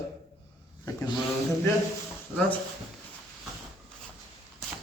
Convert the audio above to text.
W takim zwolnionym tempie. Raz.